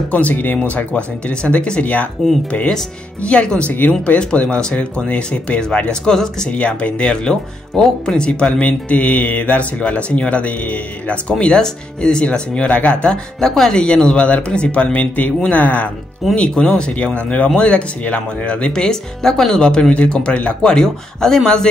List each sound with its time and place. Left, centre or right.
0.1 s speech: left
0.6 s speech: left
5.8 s speech: centre
6.5 s speech: left
8.3 s speech: left
16.3 s speech: centre